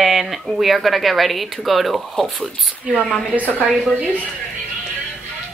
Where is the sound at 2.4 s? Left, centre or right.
Right.